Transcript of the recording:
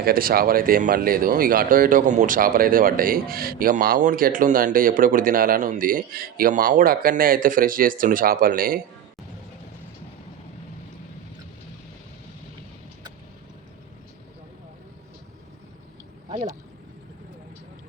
నాకైతే చేపలు అయితే ఏం పడలేదు. ఇక అటో ఇటో ఒక 3 చేపలు అయితే పడ్డాయి. ఇక మా వానికి ఎట్లుందంటే ఎప్పుడెప్పుడు తినాలని ఉంది. ఇక మా వాడు అక్కడనే అయితే ఫ్రెష్ చేస్తుండు చేపల్ని.